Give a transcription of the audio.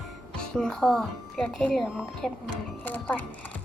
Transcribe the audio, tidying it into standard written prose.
ชิ้นขอบแล้วที่เหลือมันก็จะเป็นแบบนี้แล้วก็